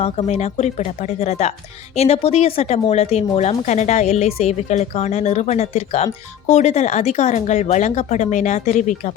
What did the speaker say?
ஆகும் என குறிப்பிடப்படுகிறது. இந்த புதிய சட்ட மூலத்தின் மூலம் கனடா எல்லை சேவைகளுக்கான நிறுவனத்திற்கு கூடுதல் அதிகாரங்கள் வழங்கப்படும் என தெரிவிக்கப்பட்டுள்ளது.